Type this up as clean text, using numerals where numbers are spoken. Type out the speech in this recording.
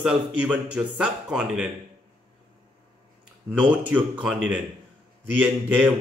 Yourself even to your subcontinent, not your continent, the entire.